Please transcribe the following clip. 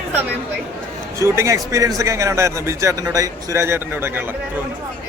സമയം പോയി. Shooting experience ഒക്കെ എങ്ങനെ ഉണ്ടായിരുന്നു, ബിജു ചേട്ടന്റെ കൂടെ സുരാജ് ചേട്ടന്റെ കൂടെ ഒക്കെയുള്ള ക്രൂവിന്?